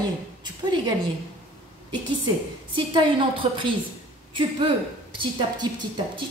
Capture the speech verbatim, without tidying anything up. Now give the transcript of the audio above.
Tu peux les gagner. Et qui sait, si tu as une entreprise, tu peux petit à petit, petit à petit.